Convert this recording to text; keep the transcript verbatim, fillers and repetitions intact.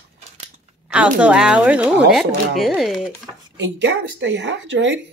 Also Ooh, hours. Ooh, that'd be good. And you gotta stay hydrated.